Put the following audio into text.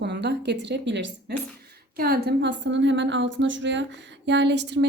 Konumda getirebilirsiniz. Geldim hastanın hemen altına şuraya yerleştirmeye.